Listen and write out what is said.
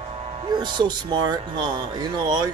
You're so smart, huh? You know, all